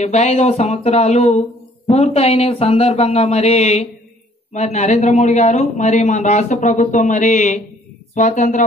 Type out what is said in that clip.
75వ సంవత్సరాలు పూర్తయిన సందర్భంగా మరి నరేంద్ర మోడీ గారు మరి మన రాష్ట్ర ప్రభుత్వం మరి స్వాతంత్ర.